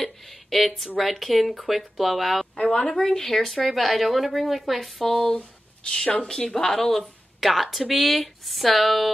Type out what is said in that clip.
It's Redken Quick Blowout. I want to bring hairspray, but I don't want to bring like my full chunky bottle of Got to Be. So